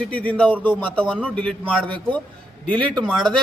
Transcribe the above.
ಸಿಟಿದಿಂದ ಅವ್ರದ್ದು ಮತವನ್ನು ಡಿಲೀಟ್ ಮಾಡಬೇಕು. ಡಿಲೀಟ್ ಮಾಡದೆ.